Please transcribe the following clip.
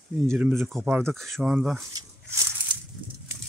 İncirimizi kopardık şu anda.